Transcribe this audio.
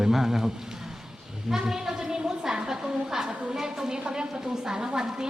วยมากนะครับ ข้างนี้เราจะมีมุดสามประตูค่ะ ประตูแรกตรงนี้เขาเรียกประตูสารวันเตี้ย